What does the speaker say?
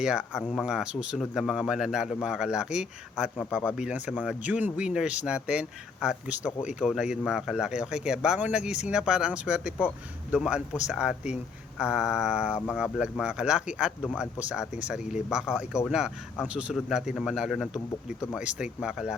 Ang mga susunod na mga mananalo, mga kalaki, at mapapabilang sa mga June winners natin, at gusto ko ikaw na yun, mga kalaki. Okay, kaya bangon na, gising na para ang swerte po dumaan po sa ating mga vlog, mga kalaki, at dumaan po sa ating sarili. Baka ikaw na ang susunod natin na manalo ng tumbok dito, mga straight, mga kalaki.